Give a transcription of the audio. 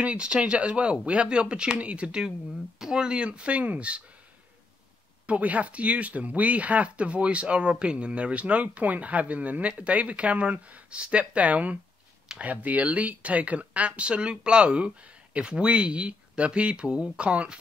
To change that as well. We have the opportunity to do brilliant things, but we have to use them. We have to voice our opinion. There is no point having the David Cameron step down, have the elite take an absolute blow, if we, the people, can't.